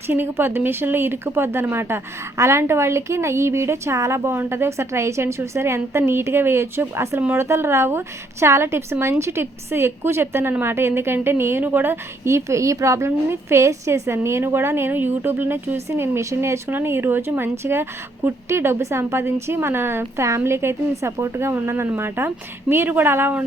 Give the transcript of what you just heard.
చినిగిపోద్ది, మిషన్లో ఇరుక్కుపోద్ది అనమాట. అలాంటి వాళ్ళకి ఈ వీడియో చాలా బాగుంటుంది, ఒకసారి ట్రై చేయండి. చూసారు ఎంత నీట్గా వేయొచ్చు, అసలు ముడతలు రావు. చాలా టిప్స్, మంచి టిప్స్ ఎక్కువ చెప్తాను అనమాట. ఎందుకంటే నేను కూడా ఈ ప్రాబ్లమ్ని ఫేస్ చేశాను. నేను యూట్యూబ్లోనే చూసి నేను మిషన్ నేర్చుకున్నాను. ఈరోజు మంచిగా కుట్టి డబ్బు సంపాదించి మన ఫ్యామిలీకి అయితే నేను సపోర్ట్గా ఉన్నాను అనమాట. మీరు కూడా అలా.